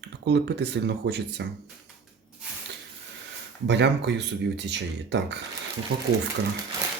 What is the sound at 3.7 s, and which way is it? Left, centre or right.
Speech, right.